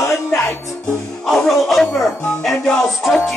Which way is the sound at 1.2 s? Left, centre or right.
Centre.